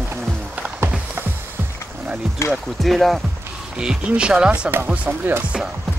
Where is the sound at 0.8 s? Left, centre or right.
Right.